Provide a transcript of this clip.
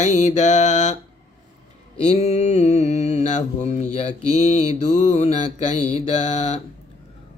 কাইদা, ইন্নাহুম ইয়াকিদুনা কাইদা।